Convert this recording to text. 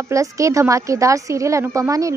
Plus के धमाकेदार serial Anupama ने।